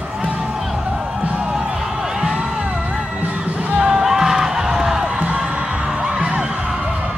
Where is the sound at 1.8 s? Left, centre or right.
Centre.